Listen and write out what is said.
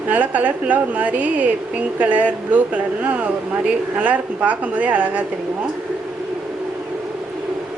நல்லா கலர்ஃபுல்லாக ஒரு மாதிரி pink colour, blue கலர்னு ஒரு மாதிரி நல்லாயிருக்கும். பார்க்கும்போதே அழகாக தெரியும்.